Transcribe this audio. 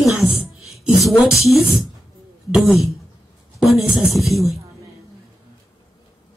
Us is what she is doing. Bwana Yesu asifiwe.